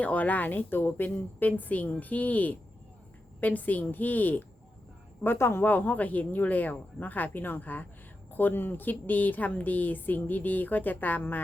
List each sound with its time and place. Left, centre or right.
0.0 s a woman's voice: left
5.2 s speech: left
5.6 s a woman's voice: left